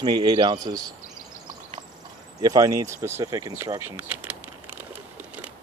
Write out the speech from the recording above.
Me 8 ounces if I need specific instructions.